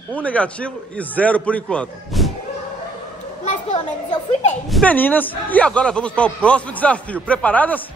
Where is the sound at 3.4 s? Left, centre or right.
Centre.